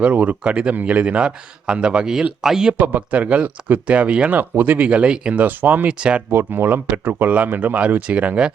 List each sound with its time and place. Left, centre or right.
0.0 s speech: right; by 2.7 s centre
2.7 s speech: right
4.9 s speech: right
5.3 s speech: right
5.9 s speech: centre
6.3 s speech: right
7.3 s speech: right